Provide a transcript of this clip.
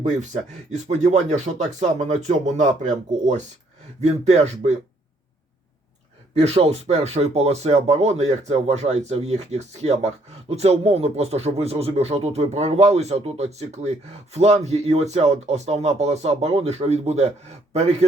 Бився. І сподівання, що так само на цьому напрямку ось він теж би пішов з першої полоси оборони, як це вважається в їхніх схемах. Ну, це умовно, просто щоб ви зрозуміли, що тут ви прорвалися, а тут отсікли фланги, і оця от основна полоса оборони, що він буде перекидати.